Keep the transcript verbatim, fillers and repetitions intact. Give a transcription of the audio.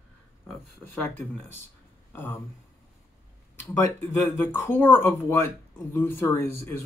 of effectiveness. Um, but the, the core of what Luther is, is